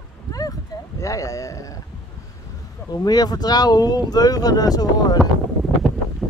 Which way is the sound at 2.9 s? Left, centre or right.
Left.